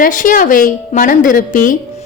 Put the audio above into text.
ரஷ்யாவை மனந்திருப்பி.